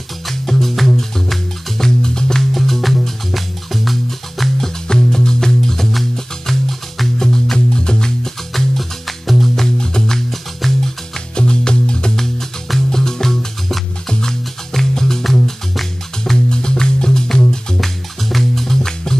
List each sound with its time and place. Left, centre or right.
0.3 s music: centre
4.8 s music: centre
8.7 s music: centre
9.8 s music: centre
10.6 s music: centre
11.3 s music: left
12.2 s music: centre
16.4 s music: centre
17.7 s music: centre